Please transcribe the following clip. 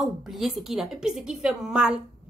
Oublié ce qu'il a. Et puis ce qui fait mal.